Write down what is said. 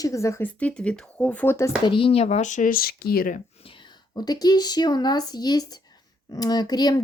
Захистить від фотостаріння вашої шкіри. Отакий ще у нас є крем.